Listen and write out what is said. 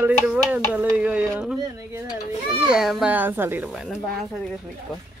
Salir bueno, le digo yo. Tiene que salir. Bien, van a salir buenos, van a salir ricos.